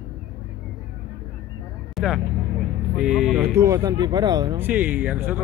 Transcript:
Estuvo bastante parado, ¿no? Sí, a nosotros.